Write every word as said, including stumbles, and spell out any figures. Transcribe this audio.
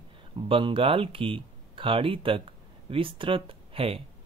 बंगाल की खाड़ी तक विस्तृत है।